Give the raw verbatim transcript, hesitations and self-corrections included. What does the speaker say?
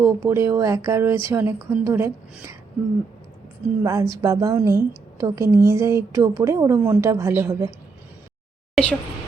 ওপরে ও একা রয়েছে অনেকক্ষণ ধরে, আজ বাবাও নেই, তো ওকে নিয়ে যাই একটু ওপরে, ওরও মনটা ভালো হবে। এসো।